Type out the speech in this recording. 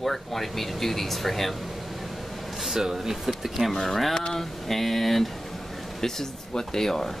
Work wanted me to do these for him. So let me flip the camera around, and this is what they are.